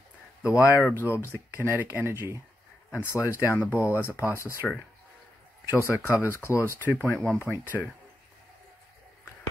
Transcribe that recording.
The wire absorbs the kinetic energy and slows down the ball as it passes through, which also covers clause 2.1.2.